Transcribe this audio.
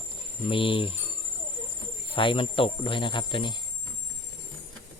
มี ไฟมันตกด้วยนะครับตัวนี้